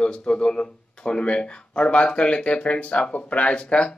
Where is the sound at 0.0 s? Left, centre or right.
Centre.